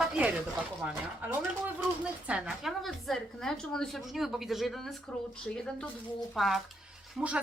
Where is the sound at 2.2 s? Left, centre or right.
Right.